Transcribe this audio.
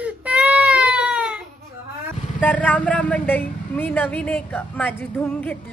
तर राम राम मंडळी, मी नवीन एक माझी धूम घेतली.